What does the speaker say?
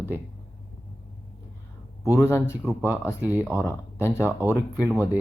होते. पूर्वजांची कृपा असलेली ऑरा त्यांच्या ऑरिक फील्डमध्ये.